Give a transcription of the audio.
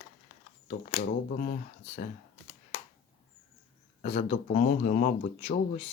Тобто робимо це за допомогою, мабуть, чогось.